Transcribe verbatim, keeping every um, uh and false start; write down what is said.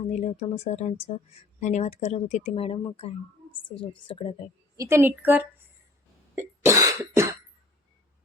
दिलं होतं. मग सरांचं धन्यवाद करत होते ते मॅडम. मग काय असंच होतं सगळं काही. इथे नीट कर.